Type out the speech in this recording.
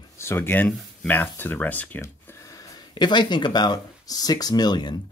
So again, math to the rescue. If I think about 6 million.